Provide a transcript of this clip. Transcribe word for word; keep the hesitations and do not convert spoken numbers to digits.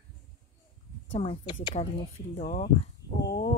Tia mãe fazer carinho, filó. Oh.